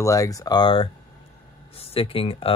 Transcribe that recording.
Legs are sticking up.